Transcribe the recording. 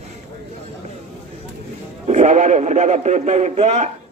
सवारी होण्याचा प्रयत्न करतो.